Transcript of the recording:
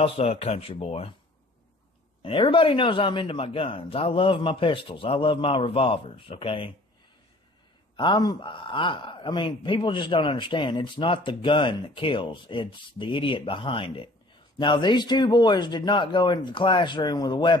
Also a country boy. And everybody knows I'm into my guns. I love my pistols. I love my revolvers, okay? I mean, people just don't understand. It's not the gun that kills. It's the idiot behind it. Now, these two boys did not go into the classroom with a weapon.